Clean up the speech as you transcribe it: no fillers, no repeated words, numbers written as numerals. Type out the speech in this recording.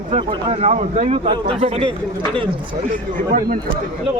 ಕೊಟ್ಟರೆ ನಾವು ದಯವಿಟ್ಟು ಡಿಪಾರ್ಟ್ಮೆಂಟ್.